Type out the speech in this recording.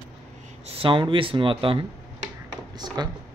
Sound भी सुनवाता हूँ इसका।